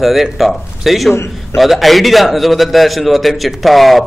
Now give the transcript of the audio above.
سره دی top، صحیح شو. او د ID دا، زه به دلته راشم، زه ورته وایم چې top.